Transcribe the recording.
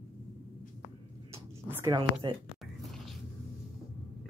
Let's get on with it.